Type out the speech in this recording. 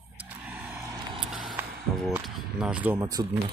Вот, наш дом отсюда.